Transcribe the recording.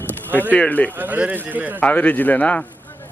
Shettihalli, Haveri ಜಿಲ್ಲೆನಾ?